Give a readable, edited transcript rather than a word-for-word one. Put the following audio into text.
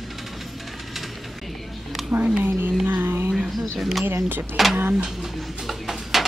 $4.99. Those are made in Japan.